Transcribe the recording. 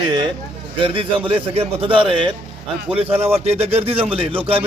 गर्दी जमले, सगळे मतदार आहेत आणि पोलिसांना वाटते इथे गर्दी जमले लोक.